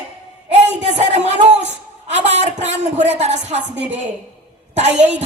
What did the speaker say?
এই দেশের মানুষ আবার প্রাণ ভরে তারা শ্বাস নেবে। তাই এই।